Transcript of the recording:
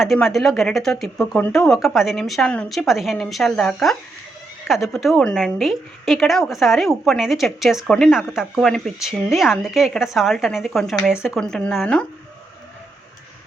మధ్య మధ్యలో గరిటెతో తిప్పుకుంటూ ఒక 10 నిమిషాల నుంచి 15 నిమిషాల దాకా కదుపుతూ ఉండండి. ఇక్కడ ఒకసారి ఉప్పు అనేది చెక్ చేసుకోండి. నాకు తక్కువ అనిపించింది, అందుకే ఇక్కడ సాల్ట్ అనేది కొంచెం వేసుకుంటున్నాను.